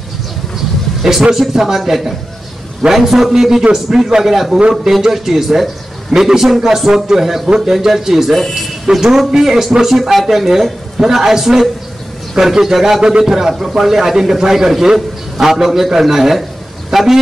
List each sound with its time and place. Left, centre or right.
1.3 s a man's voice: centre
7.4 s a man's voice: right
7.7 s speech: centre